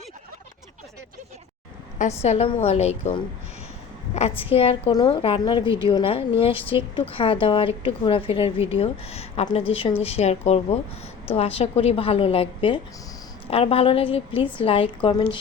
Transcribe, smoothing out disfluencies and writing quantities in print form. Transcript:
আসসালামু আলাইকুম। আজকে আর কোনো রান্নার ভিডিও না, নিয়ে আসছি একটু খাওয়া দাওয়া আর একটু ঘোরাফেরার ভিডিও আপনাদের সঙ্গে শেয়ার করব। তো আশা করি ভালো লাগবে। আর ভালো লাগলে please like, comment.